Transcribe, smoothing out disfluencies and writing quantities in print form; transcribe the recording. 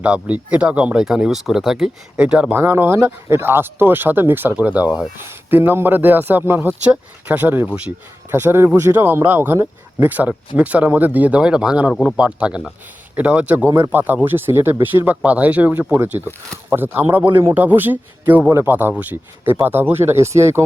ডাবলি, এটাকে আমরা এখানে ইউজ করে থাকি। এটা আর ভাঙানো হয় না, এটা আস্ত এর সাথে মিক্সার করে দেওয়া হয়। 3 নম্বরে দেওয়া আছে আপনার হচ্ছে খেসারির ভুসি। খেসারির ভুসিটাও আমরা ওখানে মিক্সারের মধ্যে দিয়ে দেওয়া হয়, এটা ভাঙানোর কোনো পার্ট থাকে না। এটা হচ্ছে গমের পাতা ভুসি, সিলেটে বেশিরভাগ পাতা হিসেবে বেশি পরিচিত। অর্থাৎ আমরা বলি মোটা ভুসি, কেউ বলে পাতা ভুসি। এই পাতা ভুসিটা এসিআই।